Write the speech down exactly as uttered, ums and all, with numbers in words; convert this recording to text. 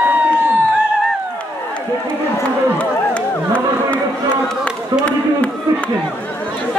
Twenty-two sixteen.